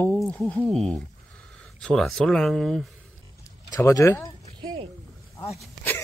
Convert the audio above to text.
후후. 소라 솔랑. 잡아줘요? 아.